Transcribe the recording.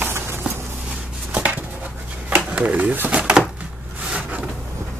There it is.